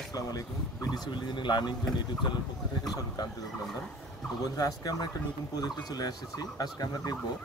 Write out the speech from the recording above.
আসসালামু আলাইকুম, BD civil engineering learning zone YouTube চ্যানেলের পক্ষ থেকে সকলকে আন্তরিক অভিনন্দন। তো বন্ধুরা, আজকে আমরা একটা নতুন প্রজেক্টে চলে এসেছি। আজকে আমরা দেখব